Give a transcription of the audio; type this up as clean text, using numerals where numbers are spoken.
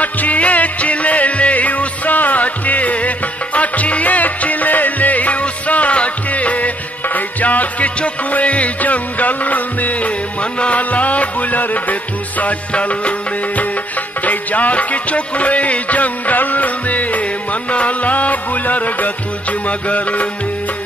अठिए चिले ले उसाटे, अठिए चिले ले उसाटे, जाके चुकवे जंगल में मनाला बुलर बेतु साटल में, जाके चुकवे जंगल में मनाला बुलर गतुज मगर में।